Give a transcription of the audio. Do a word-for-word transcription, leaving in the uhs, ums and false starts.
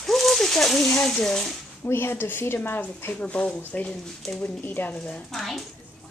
Who was it that we had to we had to feed them out of a paper bowls? They didn't. They wouldn't eat out of that. Mine.